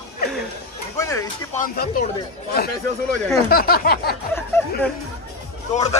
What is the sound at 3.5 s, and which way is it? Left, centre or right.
Speech, left.